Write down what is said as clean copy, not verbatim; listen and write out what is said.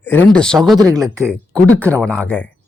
2 சகோதரிகளுக்கு கொடுக்கிறவனாக.